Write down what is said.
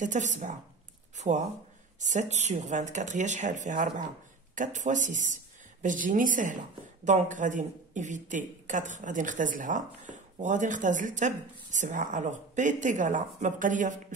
3 في 7 fois 7 sur 24 هي شحال فيها؟ 4، 4 fois 6، باش تجيني سهلة. Donc غادي éviter 4، غادي نختزلها وغادي نختزل حتى ب 7. Alors P est égal à، ما بقى ليا.